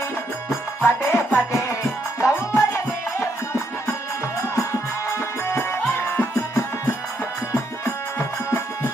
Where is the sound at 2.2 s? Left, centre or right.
Left.